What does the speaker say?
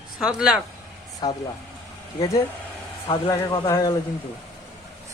7 লাখ। 7 লাখ, ঠিক আছে, 7 লাখের কথা হয়ে গেল কিন্তু।